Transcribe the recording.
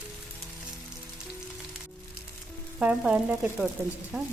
പഴം പാനിലേക്ക് ഇട്ട് കൊടുത്തതിന് ശേഷം.